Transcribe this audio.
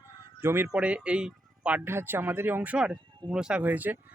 জমির পরে এই পাটটা হচ্ছে আমাদেরই অংশ, আর কুমড়ো শাক হয়েছে।